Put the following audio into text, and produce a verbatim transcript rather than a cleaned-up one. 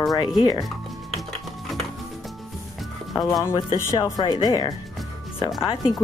Right here, along with the shelf right there. So I think